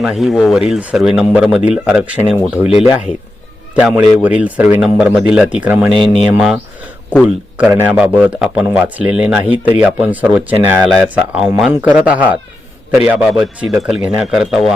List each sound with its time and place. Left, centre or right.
0.0 s a man's voice: centre
2.6 s speech: left
3.8 s a man's voice: centre